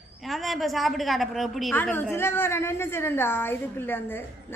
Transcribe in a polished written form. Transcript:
நான் தான் இப்போ சாப்பிட்டு காட்ட போகிறேன் எப்படி இருக்கு. சில பேர் என்ன செய்யறா இதுக்குள்ள அந்த.